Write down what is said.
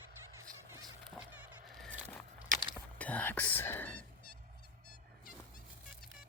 Такс.